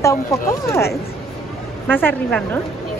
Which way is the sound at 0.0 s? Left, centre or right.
Centre.